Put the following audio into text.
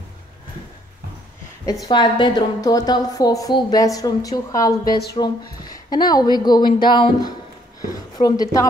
It's 5 bedroom total, 4 full bathroom, 2 half bathroom. And now we're going down from the top.